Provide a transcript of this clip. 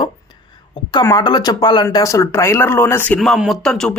ఒక్క మాటలో చెప్పాలంటే అసలు ట్రైలర్లోనే సినిమా మొత్తం చూపి.